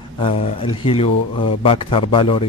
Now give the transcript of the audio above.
ال Helicobacter pylori.